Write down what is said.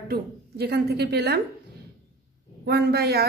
Two, যেখান থেকে পেলাম ওয়ান বাই R.